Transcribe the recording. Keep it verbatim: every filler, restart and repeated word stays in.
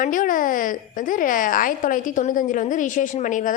வண்டியோட வந்து ஆயிரத்தி தொள்ளாயிரத்தி தொண்ணூத்தஞ்சில் வந்து ரிஜிஸ்ட்ரேஷன் பண்ணியிருக்காங்க.